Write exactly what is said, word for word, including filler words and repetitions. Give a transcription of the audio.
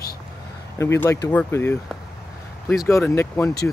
And we'd like to work with you. Please go to nick one two.